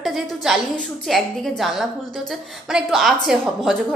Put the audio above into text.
যেহেতু চালিয়ে শুচ্ছি, একদিকে জানলা খুলতে হচ্ছে, মানে একটু আছে। ভজঘট।